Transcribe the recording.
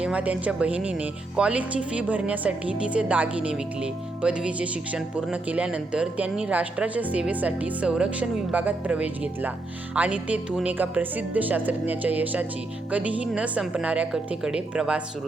जेव्हा त्यांच्या बहिणीने कॉलेजची फी भरण्यासाठी तिचे दागिने विकले. पदवीचे शिक्षण पूर्ण केल्यानंतर त्यांनी राष्ट्राच्या सेवेसाठी संरक्षण विभागात प्रवेश घेतला आणि तेथून एका प्रसिद्ध शास्त्रज्ञाच्या यशाची कधीही न संपणाऱ्या कथेकडे प्रवास सुरू.